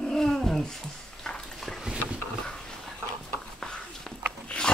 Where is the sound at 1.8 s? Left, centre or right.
Centre.